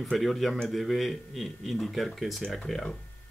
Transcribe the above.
Inferior ya me debe indicar que se ha creado.